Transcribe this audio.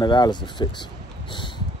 To fix.